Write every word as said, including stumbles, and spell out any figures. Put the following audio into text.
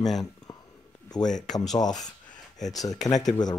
The way it comes off, it's uh, connected with a